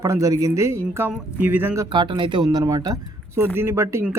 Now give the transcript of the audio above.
చెప్పడం జరిగింది. ఇంకా ఈ విధంగా కాటన్ అయితే ఉందన్నమాట. సో దీన్ని బట్టి ఇంకా.